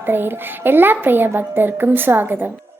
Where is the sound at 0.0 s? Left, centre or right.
Right.